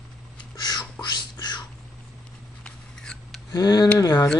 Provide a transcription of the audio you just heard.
In and out,